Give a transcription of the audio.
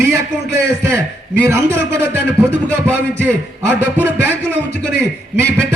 మీ అకౌంట్లో వేస్తే మీరందరూ కూడా దాన్ని పొదుపుగా భావించి ఆ డబ్బును బ్యాంకులో ఉంచుకుని మీ బిడ్డ.